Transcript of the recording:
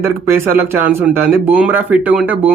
ఇద్దరికి పేసర్లకు ఛాన్స్ ఉంటుంది. బూమ్రా ఫిట్ ఉంటే.